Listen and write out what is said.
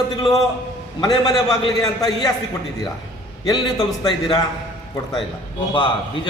ಮನೆ ಮನೆ ಬಾಗಿಲಿಗೆ ಅಂತ ಈ ಆಸ್ತಿ ಕೊಟ್ಟಿದ್ದೀರಾ, ಎಲ್ಲಿ ತಲುಪಿಸ್ತಾ ಇದ್ದೀರಾ? ಕೊಡ್ತಾ ಇಲ್ಲ. ಒಬ್ಬ ಬಿಜೆಪಿ.